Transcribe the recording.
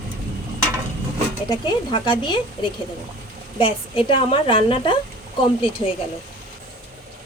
এটাকে ঢাকা দিয়ে রেখে দেবো। ব্যাস, এটা আমার রান্নাটা কমপ্লিট হয়ে গেল।